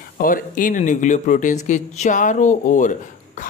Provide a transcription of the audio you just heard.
और इन न्यूक्लियोप्रोटीन्स के चारों ओर।